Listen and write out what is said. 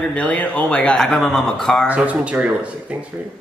Million? Oh my god. I buy my mom a car. So it's materialistic things for you?